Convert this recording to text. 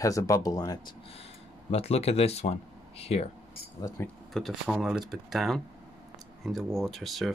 Has a bubble on it. But look at this one here. Let me put the phone a little bit down in the water surface.